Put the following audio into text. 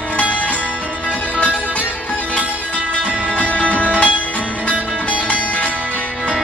(no speech)